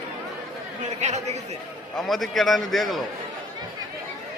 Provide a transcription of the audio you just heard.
আমাদের কেডানি দিয়ে গেল।